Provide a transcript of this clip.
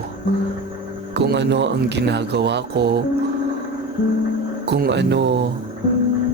Kung ano ang ginagawa ko, kung ano.